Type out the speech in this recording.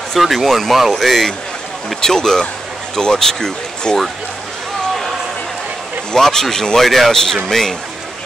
31 Model A Matilda Deluxe Coupe Ford. Lobsters and lighthouses in Maine.